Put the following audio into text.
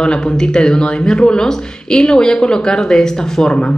La puntita de uno de mis rulos y lo voy a colocar de esta forma.